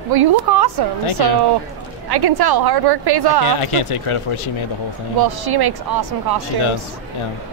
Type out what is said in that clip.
Well, you look awesome. Thank you. I can tell hard work pays off. I can't take credit for it. She made the whole thing. Well, she makes awesome costumes. She does, yeah.